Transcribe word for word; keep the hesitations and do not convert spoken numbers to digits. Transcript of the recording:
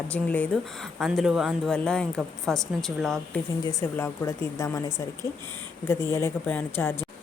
Charging లేదు అందులో, అందువల్ల ఇంకా ఫస్ట్ నుంచి వ్లాగ్, టిఫిన్ చేసే వ్లాగ్ కూడా తీద్దామనేసరికి ఇంకా తీయలేకపోయాను ఛార్జింగ్.